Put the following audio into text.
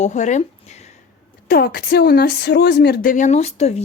Так, це у нас розмір 98.